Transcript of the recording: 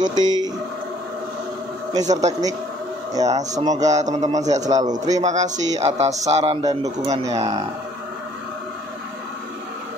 Ikuti Mister Teknik ya. Semoga teman-teman sehat selalu. Terima kasih atas saran dan dukungannya.